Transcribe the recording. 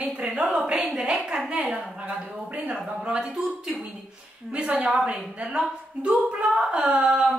Mentre non lo prendere è cannella, no raga, dovevo prenderlo, abbiamo provati tutti, quindi bisognava prenderlo. Duplo.